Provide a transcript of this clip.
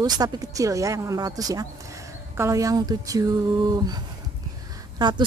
tapi kecil ya, yang 600 ya. Kalau yang 700.